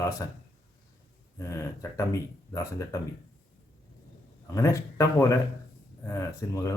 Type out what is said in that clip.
ദാസൻ ചട്ടമ്പി, ദാസൻ ചട്ടമ്പി, അങ്ങനെ ഇഷ്ടം പോലെ സിനിമകൾ.